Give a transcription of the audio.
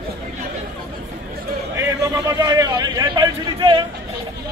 Et donc, il n'y avait pas d'utilité, hein.